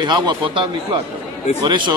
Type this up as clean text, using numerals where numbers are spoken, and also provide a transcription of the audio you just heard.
Es agua potable y cloaca. Por eso.